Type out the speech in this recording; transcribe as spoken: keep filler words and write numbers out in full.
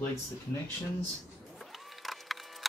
Completes the connections.